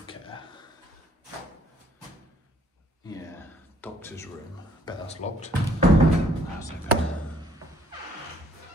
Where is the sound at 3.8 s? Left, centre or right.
Centre.